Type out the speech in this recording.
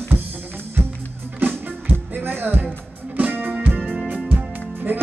เพลงอะไรเอ่ย